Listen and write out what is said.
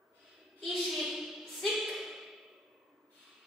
Is she sick?